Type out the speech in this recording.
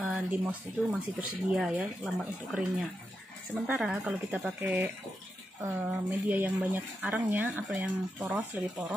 di moss itu masih tersedia ya, lambat untuk keringnya. Sementara kalau kita pakai media yang banyak arangnya atau yang poros, lebih poros.